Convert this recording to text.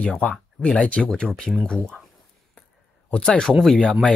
卷化，未来结果就是贫民窟啊！我再重复一遍，美。